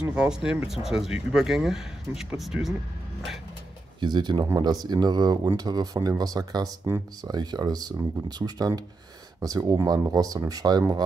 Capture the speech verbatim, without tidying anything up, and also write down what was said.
Rausnehmen, beziehungsweise die Übergänge in Spritzdüsen. Hier seht ihr nochmal das innere, untere von dem Wasserkasten. Das ist eigentlich alles im guten Zustand. Was hier oben an Rost und im Scheibenrahmen.